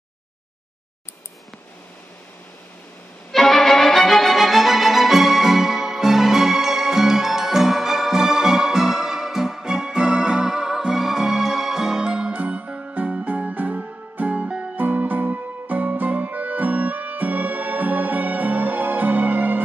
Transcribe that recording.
(no speech)